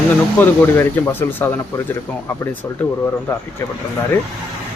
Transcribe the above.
வந்து 30 கோடி வரைக்கும் வசூல் சாதனை புரிஞ்சிருக்கும் அப்படின்னு சொல்லிட்டு ஒருவர் வந்து அறிக்கப்பட்டிருந்தார்.